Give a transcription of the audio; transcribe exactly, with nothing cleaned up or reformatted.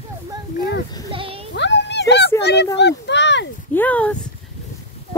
Yeah. Mama, See another one. Football. Yes.